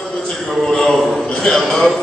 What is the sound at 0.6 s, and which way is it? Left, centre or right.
A man's voice, centre.